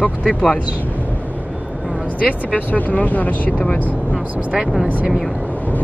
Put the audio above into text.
Только ты платишь. Вот. Здесь тебе все это нужно рассчитывать, ну, самостоятельно на семью.